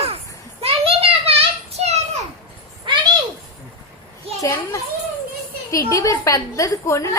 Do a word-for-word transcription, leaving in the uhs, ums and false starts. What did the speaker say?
చిన్న teddy bear పెద్దది కొను.